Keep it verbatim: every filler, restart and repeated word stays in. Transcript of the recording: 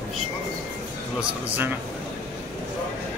خلاص خلاص زي ما.